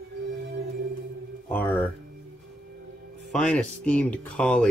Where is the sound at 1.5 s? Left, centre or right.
Centre.